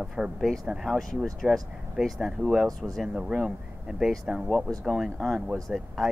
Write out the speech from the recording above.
Of her based on how she was dressed, based on who else was in the room, and based on what was going on was that I